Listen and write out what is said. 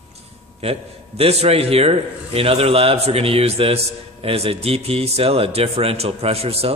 Okay. This right here, in other labs, we're going to use this as a DP cell, a differential pressure cell.